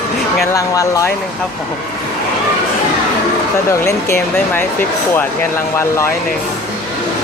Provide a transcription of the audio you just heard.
เงินรางวัล100ครับผม สะดวกเล่นเกมได้ไหมฟิปขวดเงินรางวัล100